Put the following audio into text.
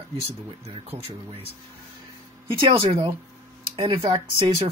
use of their culture of the ways. He tails her, though, and in fact saves her.